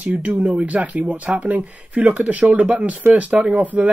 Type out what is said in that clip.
You do know exactly what's happening. If you look at the shoulder buttons first, starting off with the